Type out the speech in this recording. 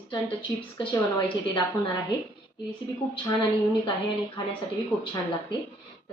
Instant chips कसे बनवायचे ते दाखवणार आहे. ही रेसिपी खूप छान आणि युनिक आहे आणि खाण्यासाठी खूप छान लागते.